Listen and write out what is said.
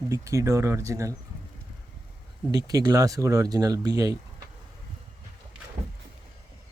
Dickey door original, dickey glass కూడా original BI.